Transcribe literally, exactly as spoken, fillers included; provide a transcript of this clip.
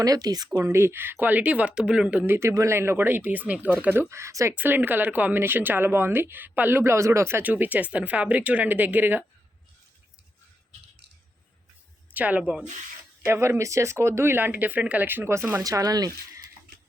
తీసుకోండి. Quality worthable ఉంటుంది. Triple నైన్లో కూడా ఈ పీస్ మీకు దొరకదు. So excellent colour combination, చాలా బాగుంది. పల్లు, బ్లౌజ్ కూడా ఒకసారి చూపించేస్తాను. ఫ్యాబ్రిక్ చూడండి దగ్గరగా, చాలా బాగుంది. ఎవరు మిస్ చేసుకోవద్దు. ఇలాంటి డిఫరెంట్ కలెక్షన్ కోసం మన ఛానల్ని.